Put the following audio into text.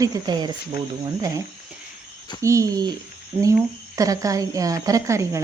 ರೀತಿ ತಯಾರಿಸ್ಬೋದು ಅಂದರೆ, ಈ ನೀವು ತರಕಾರಿಗಳ.